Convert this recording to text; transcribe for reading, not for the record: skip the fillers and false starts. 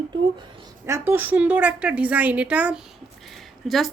কিন্তু এত সুন্দর একটা ডিজাইন এটা জাস্ট।